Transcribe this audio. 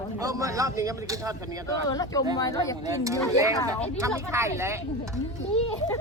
เออเมื่อรอบนี้ยังไม่ได้กินทอดข้าวเหนียว เออแล้วจมไว้แล้วอยากกินอยู่ แรงทำไข่แล้ว นี่